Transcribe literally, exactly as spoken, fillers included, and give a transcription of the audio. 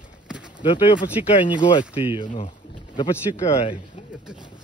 Да ты ее подсекай, не гладь ты ее, ну. Да подсекай.